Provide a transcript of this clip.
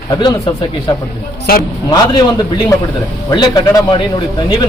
ಅಭಿನಂದನೆ ಸಲ್ಲಿಸಕ್ಕೆ ಇಷ್ಟಪಡ್ತೀನಿ. ಸರ್. ಮಾದರಿ ಒಂದು ಬಿಲ್ಡಿಂಗ್ ಮಾಡ್ಕೊಟ್ಟಿದ್ದಾರೆ. ಒಳ್ಳೆ ಕಟ್ಟಡ ಮಾಡಿ ನೋಡಿ ನೀವೇ.